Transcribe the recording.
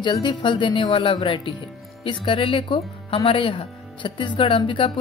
जल्दी फल देने वाला वैरायटी है। इस करेले को हमारे यहाँ छत्तीसगढ़ अंबिकापुर।